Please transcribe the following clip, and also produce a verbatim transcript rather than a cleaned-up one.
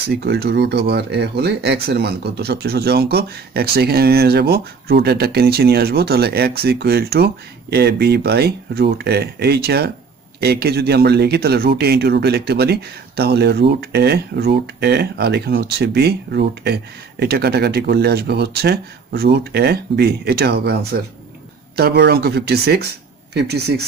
Equal to root over a হলে x এর মান কত? সবচেয়ে সোজা অঙ্ক। এক্স এখানে নিয়ে যাব, রুট এটাকে নিচে নিয়ে আসবো, তাহলে x equal to a b by root a। এইটা এ কে যদি আমরা লিখি তাহলে root a into root a লিখতে পারি, তাহলে রুট এ রুট এ আর এখানে হচ্ছে বি রুট এ, এটা কাটাকাটি করলে আসবে হচ্ছে root A B, এটা হবে আনসার। তারপর অঙ্ক fifty six, fifty six.